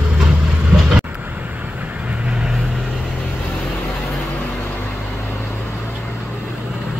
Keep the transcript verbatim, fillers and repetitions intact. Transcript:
(no speech)